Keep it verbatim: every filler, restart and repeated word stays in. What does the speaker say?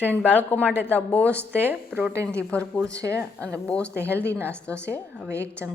Friend, બાળકો માટે તો બહુ જ તે પ્રોટીનથી ભરપૂર છે અને બહુ જ તે હેલ્ધી નાસ્તો છે. હવે એક ચમચી.